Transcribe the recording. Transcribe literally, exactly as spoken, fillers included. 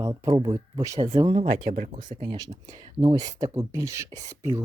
Пробую, бо ще зеленуваті абрикоси, звісно. Ну ось таку більш спілу.